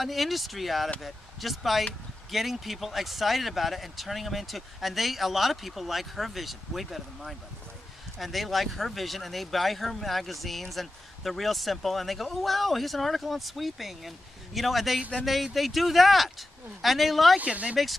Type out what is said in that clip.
An industry out of it just by getting people excited about it and turning them into, and a lot of people like her vision, way better than mine, by the way. And they like her vision, and they buy her magazines and the Real Simple, and they go, oh wow, here's an article on sweeping, and you know, and they do that, and they like it, and they make.